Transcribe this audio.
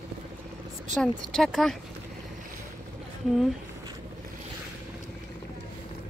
Sprzęt czeka.